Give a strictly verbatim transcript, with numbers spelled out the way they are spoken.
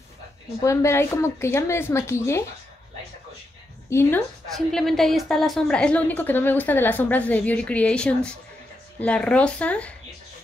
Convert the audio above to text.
Como pueden ver ahí como que ya me desmaquillé. Y no, simplemente ahí está la sombra. Es lo único que no me gusta de las sombras de Beauty Creations. La rosa.